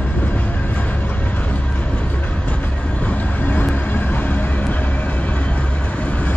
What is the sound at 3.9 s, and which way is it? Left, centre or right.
Vehicle, left.